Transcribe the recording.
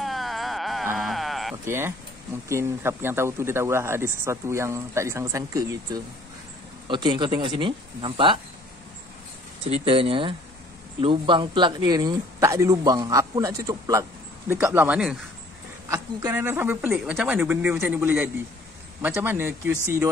Okey eh. Mungkin siapa yang tahu tu dia tahulah ada sesuatu yang tak disangka-sangka gitu. Okey, kau tengok sini, nampak? Ceritanya lubang plug dia ni tak ada lubang. Aku nak cucuk plug dekat belah mana? Aku kadang-kadang sampai pelik macam mana benda macam ni boleh jadi. Macam mana QC.